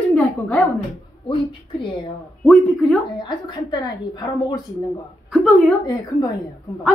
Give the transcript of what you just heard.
준비할 건가요, 오늘? 오이 피클이에요. 오이 피클이요? 네, 아주 간단하게 바로 먹을 수 있는 거. 금방이에요? 네, 금방이에요. 금방.